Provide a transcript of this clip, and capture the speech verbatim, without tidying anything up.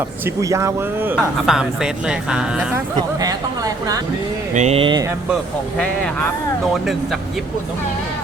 ชิบูย่าเวอร์สามเซตเลยค่ะ แล้วก็ ของแท้ต้องอะไรคุณนะ นี่ แฮมเบอร์กของแท้ครับ โนหนึ่งจากญี่ปุ่นต้องมีนี่